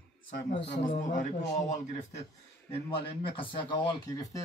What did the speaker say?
صاحب محترم، از ما غریبا احوال گرفته. این مال این می‌قصه یک احوال که گرفته.